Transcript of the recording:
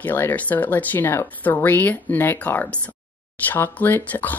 Calculator, so it lets you know 3 net carbs. Chocolate.